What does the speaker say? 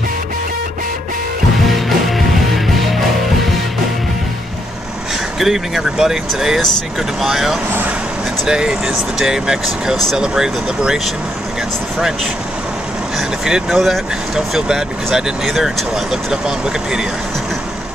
Good evening, everybody. Today is Cinco de Mayo, and today is the day Mexico celebrated the liberation against the French. And if you didn't know that, don't feel bad, because I didn't either until I looked it up on Wikipedia.